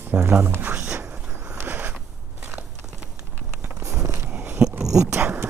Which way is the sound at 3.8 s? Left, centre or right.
Right.